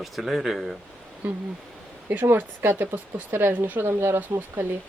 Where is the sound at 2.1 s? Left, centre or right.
Right.